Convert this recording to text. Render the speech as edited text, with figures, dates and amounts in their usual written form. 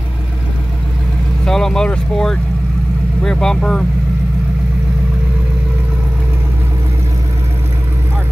Solo Motorsport rear bumper.